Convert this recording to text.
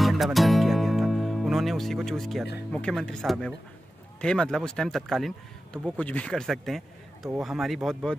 झंडा वंदन किया गया था, उन्होंने उसी को चूज़ किया था। मुख्यमंत्री साहब हैं वो थे, मतलब उस टाइम तत्कालीन, तो वो कुछ भी कर सकते हैं। तो हमारी बहुत बहुत।